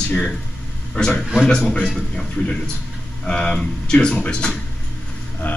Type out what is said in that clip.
Here, or sorry, one decimal place, but three digits. Two decimal places here.